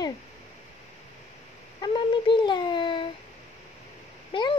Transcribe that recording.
Here. Ah, Mami Bella. Bella.